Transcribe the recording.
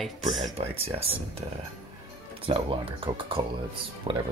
Brad Bites, yes. And it's no longer Coca-Cola. It's whatever.